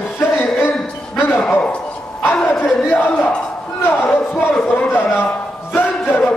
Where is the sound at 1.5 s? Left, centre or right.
Centre.